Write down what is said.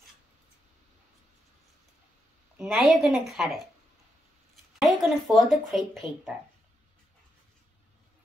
Now you're going to cut it. Now you're going to fold the crepe paper.